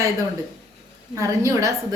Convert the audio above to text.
ആയതുകൊണ്ട് അറിഞ്ഞൂടാ.